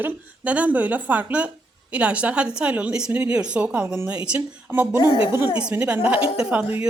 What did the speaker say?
Neden böyle farklı ilaçlar? Hadi Tylenol'un ismini biliyoruz soğuk algınlığı için. Ama bunun ve bunun ismini ben daha ilk defa duyuyorum.